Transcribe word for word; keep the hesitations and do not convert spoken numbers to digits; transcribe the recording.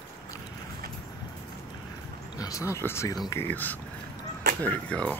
Now, so I just see them geese. There you go.